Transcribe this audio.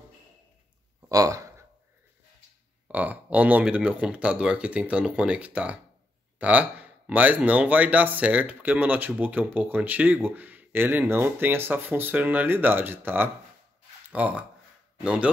Ó. Ó, ó o nome do meu computador aqui tentando conectar, tá? Mas não vai dar certo, porque meu notebook é um pouco antigo, ele não tem essa funcionalidade, tá? Ó, não deu.